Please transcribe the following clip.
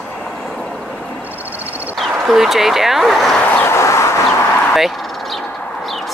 Blue Jay down.